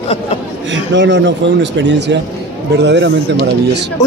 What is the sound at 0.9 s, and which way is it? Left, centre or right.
A man's voice, right.